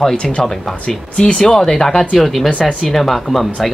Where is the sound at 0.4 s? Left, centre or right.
Centre.